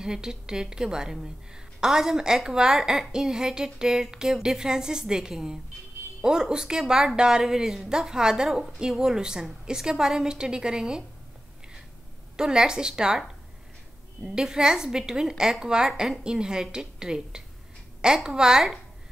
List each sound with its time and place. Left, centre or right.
0.0 s a woman's voice: centre
12.4 s a woman's voice: centre
14.2 s a woman's voice: centre